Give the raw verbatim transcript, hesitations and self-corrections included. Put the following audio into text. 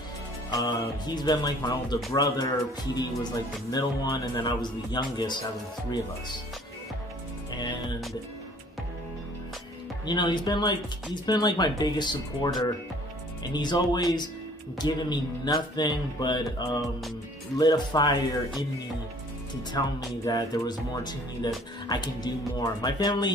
Um, he's been like my older brother. Petey was like the middle one, and then I was the youngest out of the three of us. And you know, he's been like he's been like my biggest supporter, and he's always given me nothing but um, lit a fire in me to tell me that there was more to me, that I can do more. My family.